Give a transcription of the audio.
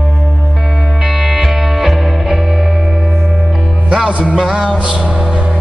Thousand miles.